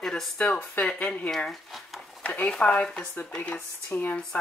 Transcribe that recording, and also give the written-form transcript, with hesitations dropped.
It'll still fit in here. The A5 is the biggest TN size.